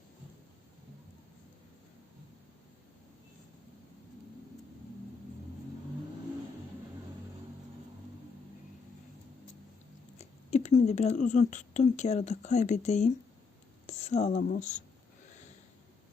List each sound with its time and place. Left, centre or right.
10.2 s speech: left
13.8 s a sound: left
14.4 s speech: left